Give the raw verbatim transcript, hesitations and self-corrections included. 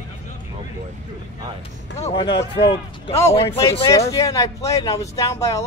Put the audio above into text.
Oh boy. All right. No, Want to throw a coin for No, we played last the serve? year, and I played, and I was down by a